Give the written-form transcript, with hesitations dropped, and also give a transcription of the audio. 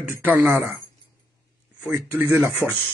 Du temps là, il faut utiliser la force.